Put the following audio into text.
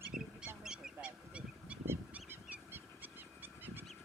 ชื่อที่ตั้งได้ห่วยแตกที่สุด